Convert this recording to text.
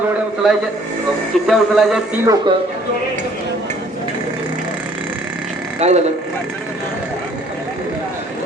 जोड्या उचलायच्या, चिठ्ठ्या उचलायच्या ती लोक. काय झालं?